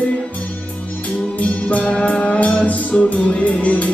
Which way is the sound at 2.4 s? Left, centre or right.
Left.